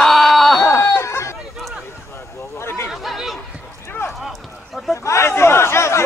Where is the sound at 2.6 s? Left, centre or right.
Left.